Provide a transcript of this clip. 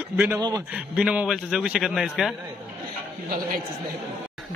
बिना मोबाईलचं जगू शकत नाहीस का? मला माहितीच नाही.